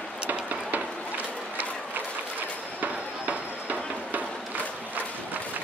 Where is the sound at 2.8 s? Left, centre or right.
Right.